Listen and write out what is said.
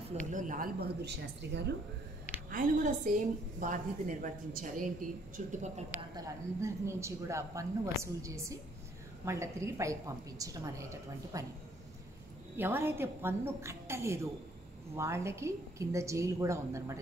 ఫ్లోర్లో లాల్ బహదూర్ శాస్త్రి గారు, ఆయన కూడా సేమ్ బాధ్యత నిర్వర్తించారు. ఏంటి, చుట్టుపక్కల ప్రాంతాలందరి నుంచి కూడా పన్ను వసూలు చేసి మళ్ళీ తిరిగి పైకి పంపించడం అనేటటువంటి పని. ఎవరైతే పన్ను కట్టలేదో వాళ్ళకి కింద జైలు కూడా ఉందన్నమాట.